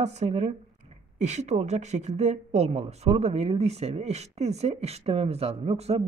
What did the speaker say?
Katsayıları eşit olacak şekilde olmalı. Soruda verildiyse ve eşit değilse eşitlememiz lazım. Yoksa